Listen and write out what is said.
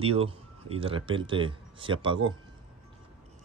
Y de repente se apagó.